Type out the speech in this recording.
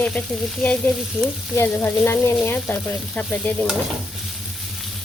এই পাশে যে পেঁয়াজ দিয়ে দিছি, পেঁয়াজ ভাজি নামিয়ে নিয়ে তারপরে শাপলা দিয়ে দিব।